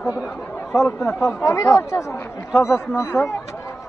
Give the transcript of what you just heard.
Sal üstüne sal. Pomidor. Tozasidan sal.